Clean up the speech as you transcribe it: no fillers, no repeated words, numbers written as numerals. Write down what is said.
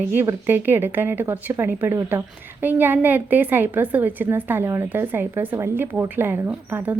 ഈ വൃത്തിയാക്കി എടുക്കാനായിട്ട് കുറച്ച് പണിപ്പെടും കേട്ടോ. ഞാൻ നേരത്തെ സൈപ്രസ് വെച്ചിരുന്ന സ്ഥലമാണിത്. സൈപ്രസ് വലിയ പോട്ടിലായിരുന്നു. അപ്പോൾ അതൊന്ന്